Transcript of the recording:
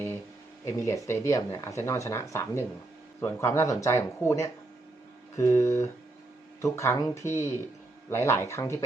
เอมิเรตสเตเดียมเนี่ยอาร์เซนอลชนะ 3-1 ส่วนความน่าสนใจของคู่เนี้ย คือ ทุกครั้งที่หลาย ๆ ครั้งที่